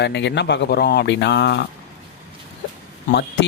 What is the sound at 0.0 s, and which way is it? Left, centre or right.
Speech, left.